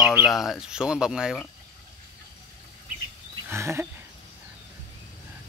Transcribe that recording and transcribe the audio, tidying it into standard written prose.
Là xuống em bấm ngay quá.